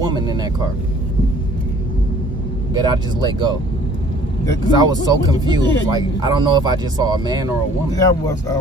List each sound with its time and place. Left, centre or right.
0.0 s a sound: centre
2.7 s speech: centre
4.6 s speech: centre
7.9 s speech: centre